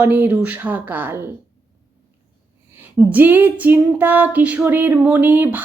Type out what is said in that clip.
উষাকাল। যে চিন্তা কিশোরের মনে।